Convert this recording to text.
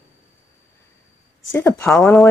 See the pollen